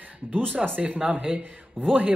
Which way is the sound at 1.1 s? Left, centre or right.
Right.